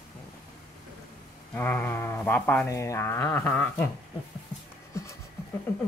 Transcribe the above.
Ah, apa nih? Ah.